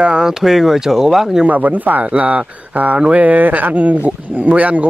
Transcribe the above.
thuê người chở cô bác, nhưng mà vẫn phải là nuôi ăn cô.